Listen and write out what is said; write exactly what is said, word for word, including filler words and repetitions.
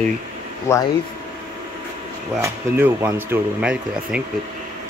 Lathe. Well, the newer ones do it automatically, I think, but.